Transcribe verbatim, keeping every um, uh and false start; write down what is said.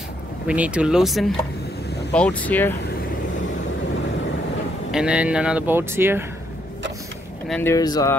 We need to loosen the bolts here, and then another bolt here, and then there's a